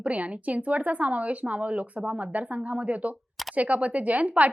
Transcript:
पिंपरी आणि चिंचवडचा समावेश मावळ लोकसभा मतदारसंघामध्ये होतो. शेकापचे जयंत पाटील.